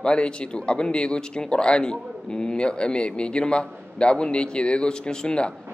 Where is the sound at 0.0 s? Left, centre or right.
Centre.